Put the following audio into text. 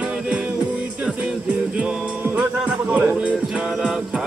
তোরে ছাড়া থাকবো। তোরে ছাড়া।